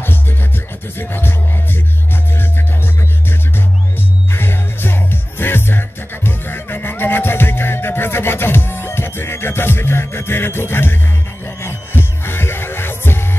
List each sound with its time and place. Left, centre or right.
0.9 s music: left
4.3 s music: left